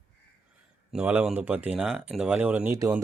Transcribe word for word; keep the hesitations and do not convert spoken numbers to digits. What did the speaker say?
இந்த வலை வந்து பார்த்திங்கன்னா இந்த வலையோட நீட்டு வந்து.